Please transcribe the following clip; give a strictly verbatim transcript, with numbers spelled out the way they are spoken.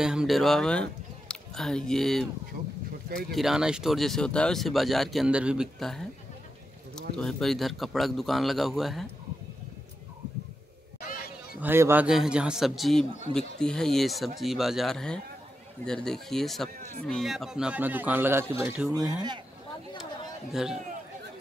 हम डेरवा में ये किराना स्टोर जैसे होता है, वैसे बाजार के अंदर भी बिकता है। तो वहीं पर इधर कपड़ा की दुकान लगा हुआ है। तो भाई अब आ गए हैं जहाँ सब्जी बिकती है, ये सब्जी बाजार है। इधर देखिए सब अपना अपना दुकान लगा के बैठे हुए हैं। इधर।